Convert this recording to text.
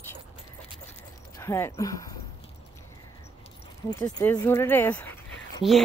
But it just is what it is. Yeah.